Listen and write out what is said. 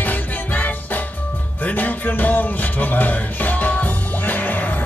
Then you can Monster Mash.